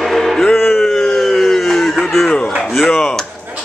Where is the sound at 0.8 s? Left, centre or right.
Centre.